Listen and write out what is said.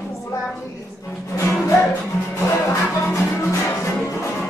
Like me. Well, I come to.